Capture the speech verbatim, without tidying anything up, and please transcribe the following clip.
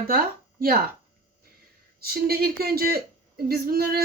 Bardağı yağ. Şimdi ilk önce biz bunları